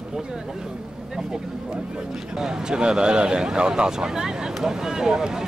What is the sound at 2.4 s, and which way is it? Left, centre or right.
Speech, centre.